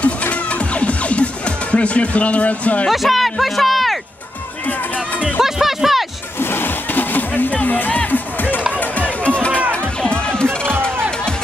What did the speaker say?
Chris Gibson on the red side. Push hard, push hard! Push, push, push!